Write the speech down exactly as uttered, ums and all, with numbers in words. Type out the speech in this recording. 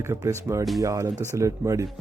Press ಮಾಡಿ, all ಅಂತ select ಮಾಡಿ.